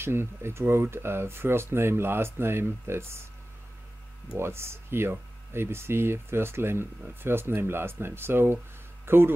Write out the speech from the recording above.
It wrote first name, last name. That's what's here. ABC, first name, last name. So code.